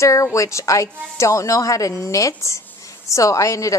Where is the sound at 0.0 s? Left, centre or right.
Left.